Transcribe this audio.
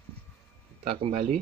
Kita kembali.